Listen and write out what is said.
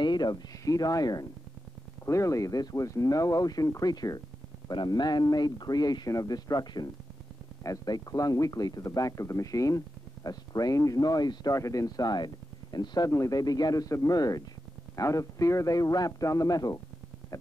Made of sheet iron. Clearly, this was no ocean creature, but a man-made creation of destruction. As they clung weakly to the back of the machine, a strange noise started inside, and suddenly they began to submerge. Out of fear, they rapped on the metal. At